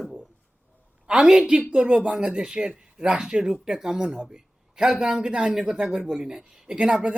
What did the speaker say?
আমি ঠিক করব বাংলাদেশের রাষ্ট্রের রূপটা কেমন হবে। খেয়াল করেন, আমি কিন্তু আইনের কথা একবার বলি না এখানে আপনাদের।